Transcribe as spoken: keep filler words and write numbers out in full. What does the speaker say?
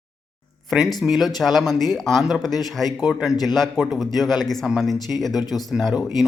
Friends, మీలో చాలామంది Andhra Pradesh high court and జిల్లా కోర్టు ఉద్యోగాలకి సంబంధించి ఎదురు చూస్తున్నారు. ఈ.